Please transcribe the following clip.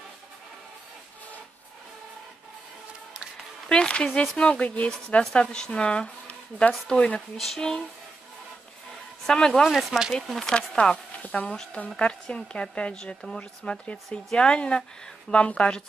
В принципе, здесь много есть достаточно достойных вещей. Самое главное — смотреть на состав, потому что на картинке, опять же, это может смотреться идеально. Вам кажется,